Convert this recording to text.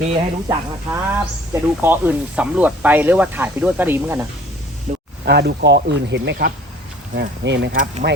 ให้รู้จักนะครับ จะดูกออื่นสำรวจไปหรือว่าถ่ายไปด้วยก็ดีเหมือนกันนะ ดูกออื่นเห็นไหมครับ นี่ไหมครับไม่